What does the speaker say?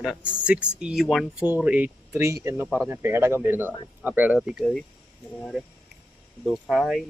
6E1483 എന്ന് പറഞ്ഞ പേടകം വരുന്നതാണ്. ആ പേടകത്തിൽ കയറി നേരെ ദുബായ്.